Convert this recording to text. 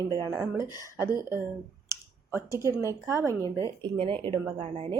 കാണാൻ. നമ്മൾ അത് ഒറ്റയ്ക്ക് ഇടുന്നേക്കാൾ ഭംഗിയുണ്ട് ഇങ്ങനെ ഇടുമ്പോൾ കാണാൻ.